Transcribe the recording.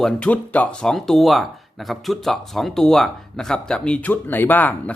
วนชุดเจาะ 2 ตัวนะครับชุดเจาะ 2 ตัวนะครับจะมีชุดไหนบ้างนะ